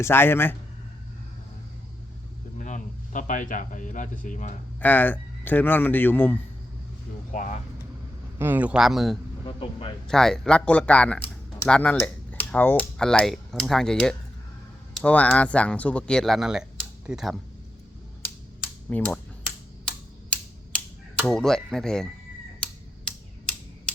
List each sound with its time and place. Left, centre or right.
0.0 s a man's voice: centre
2.6 s speech: left
4.8 s a man's voice: centre
7.3 s speech: left
8.4 s speech: centre
9.5 s speech: left
10.1 s speech: centre
18.9 s speech: centre
20.3 s a sound: centre
22.6 s typewriter: centre